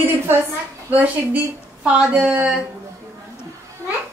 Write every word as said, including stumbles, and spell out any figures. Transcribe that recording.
Did first worship the Father.